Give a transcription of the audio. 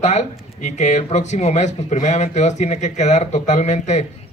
Y que el próximo mes, pues primeramente Dios, tiene que quedar totalmente.